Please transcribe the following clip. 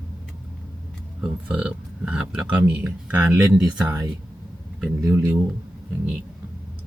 Firm ๆนะครับ แล้วก็มีการเล่นดีไซน์ เป็นริ้วๆ อย่างนี้